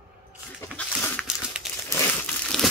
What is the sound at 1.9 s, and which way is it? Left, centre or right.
Crumpling, centre.